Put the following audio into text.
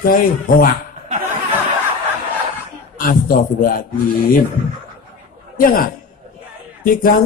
Kayak hoak. Astagfirullahaladzim. Ya nggak? Tiga.